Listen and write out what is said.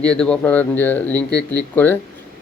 দিয়ে দেবো, আপনারা লিঙ্কে ক্লিক করে।